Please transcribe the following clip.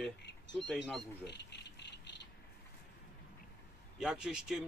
Tutaj na górze. Jak się ściemni,